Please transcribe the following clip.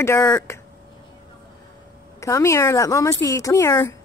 Dirk. Come here. Let Mama see. Come here.